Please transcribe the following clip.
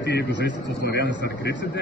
Jeigu žaisit su slovėnais, ar kreipsit?